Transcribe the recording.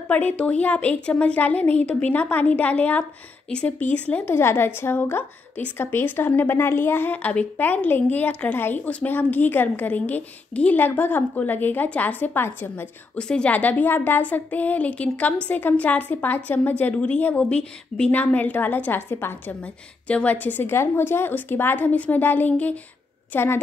पड़े तो ही आप 1 चम्मच डालें, नहीं तो बिना पानी डाले आप इसे पीस लें तो ज़्यादा अच्छा होगा। तो इसका पेस्ट हमने बना लिया है। अब एक पैन लेंगे या कढ़ाई, उसमें हम घी गर्म करेंगे। घी लगभग हमको लगेगा 4 से 5 चम्मच, उससे ज़्यादा भी आप डाल सकते हैं, लेकिन कम से कम 4 से 5 चम्मच ज़रूरी है, वो भी बिना मेल्ट वाला 4 से 5 चम्मच। जब वो अच्छे से गर्म हो जाए उसके बाद हम इसमें डालेंगे चना।